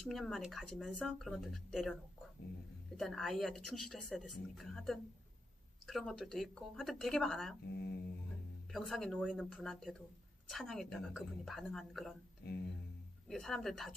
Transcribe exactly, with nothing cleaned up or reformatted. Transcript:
십 년 만에 가지면서 그런 것들 음. 내려놓고 음. 일단 아이한테 충실했어야 됐으니까 음. 하여튼 그런 것들도 있고 하여튼 되게 많아요. 음. 병상에 누워있는 분한테도 찬양했다가 음. 그분이 반응한 그런 음. 이게 사람들 다.